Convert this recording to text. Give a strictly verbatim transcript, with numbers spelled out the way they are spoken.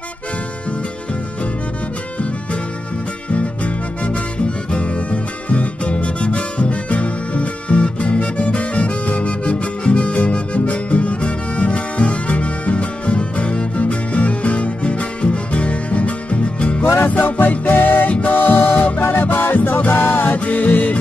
Coração foi feito pra levar saudade.